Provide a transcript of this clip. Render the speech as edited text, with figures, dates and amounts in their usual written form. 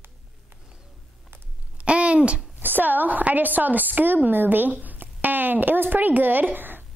And so, I just saw the Scoob movie, and it was pretty good.